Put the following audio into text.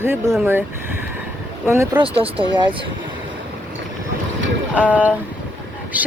Загиблими. Вони просто стоять. А